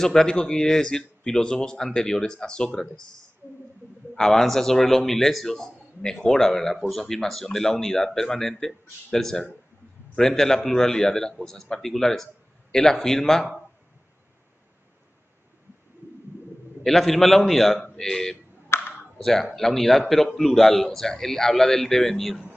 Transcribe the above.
Presocrático quiere decir filósofos anteriores a Sócrates. Avanza sobre los milesios, mejora, ¿verdad?, por su afirmación de la unidad permanente del ser frente a la pluralidad de las cosas particulares. Él afirma la unidad, o sea, la unidad pero plural, o sea, él habla del devenir.